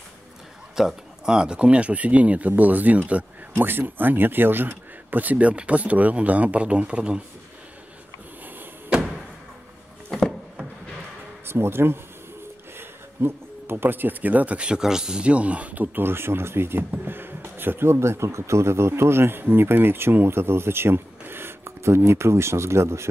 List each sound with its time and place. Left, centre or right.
0.7 s speech: centre; by 3.3 s right
3.5 s speech: right; by 7.2 s centre
8.9 s a sound: centre
11.4 s speech: right